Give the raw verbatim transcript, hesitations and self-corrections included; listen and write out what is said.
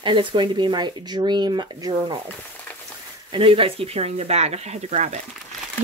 And it's going to be my dream journal. I know you guys keep hearing the bag. I had to grab it.